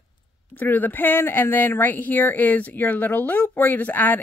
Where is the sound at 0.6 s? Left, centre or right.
Left.